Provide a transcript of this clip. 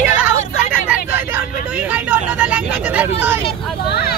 Outside and that's why they will be doing. I don't know the language, that's why.